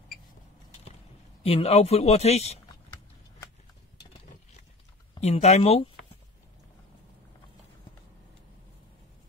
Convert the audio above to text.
In output voltage, in die mode.